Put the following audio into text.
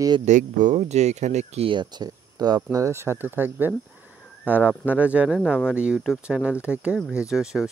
গিয়ে দেখব যে এখানে কি আছে। তো আপনারা সাথে থাকবেন। আর আপনারা জানেন আমার ইউটিউব চ্যানেল থেকে ভেষজ।